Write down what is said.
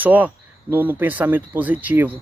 Só no pensamento positivo.